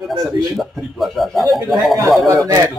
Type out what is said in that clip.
Essa mexida tripla já já. Vamos ver a bola pro Leandro.